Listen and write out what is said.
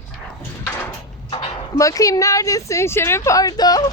Bakayım neredesin Şeref Arda?